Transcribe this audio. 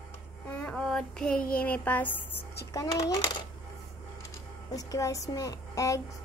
और फिर ये मेरे पास चिकन आई है, उसके बाद इसमें एग।